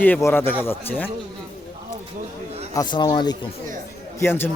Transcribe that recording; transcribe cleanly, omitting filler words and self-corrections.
বড়া দেখা যাচ্ছে, হ্যাঁ? আসসালামু আলাইকুম, কি আনছেন?